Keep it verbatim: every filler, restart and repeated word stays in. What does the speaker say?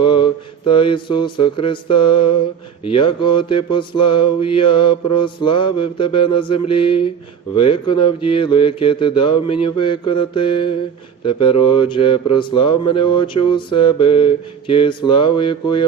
Та Ісуса Христа, якого Ти послав, я прославив Тебе на землі, виконав діло, яке Ти дав мені виконати. Тепер, отже, прослав мене, Отче, у себе, тією славою, яку я